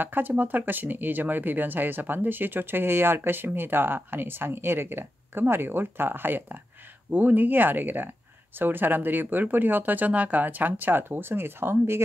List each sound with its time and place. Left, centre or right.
0.0 s speech: right